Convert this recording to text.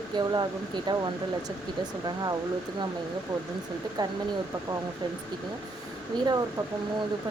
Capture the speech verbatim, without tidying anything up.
எவ்வளோ ஆகும்னு கேட்டால் ஒன்றரை லட்சத்துக்கிட்ட சொல்கிறாங்க. அவ்வளோத்துக்கு நம்ம எங்கே போகிறதுன்னு சொல்லிட்டு கண்மணி ஒரு பக்கம் அவங்க ஃப்ரெண்ட்ஸ் கிட்டேயும், வீரா ஒரு பக்கமும் இது.